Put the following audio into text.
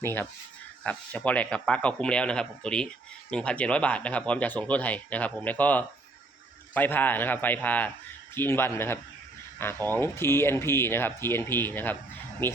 นี่ครับครับเฉพาะ rack กับปลั๊กก็คุ้มแล้วนะครับผมตัวนี้ 1,700 บาทนะครับ พร้อมจะส่งทั่วไทยนะครับผมแล้วก็ ไฟพานะครับ ไฟพา T in 1นะครับ ของ TNP นะครับ TNP นะครับมี